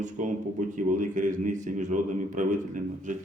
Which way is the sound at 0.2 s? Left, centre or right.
Right.